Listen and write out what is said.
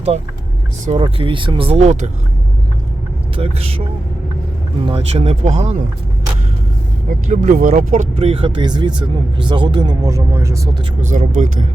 Так, 48 злотих. Так що, наче непогано. От люблю в аеропорт приїхати і звідси, ну, за годину можна майже соточку заробити.